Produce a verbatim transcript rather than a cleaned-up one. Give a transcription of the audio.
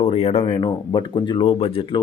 ஒரு இடம் வேணும், பட் கொஞ்சம் லோ பட்ஜெட்டில்.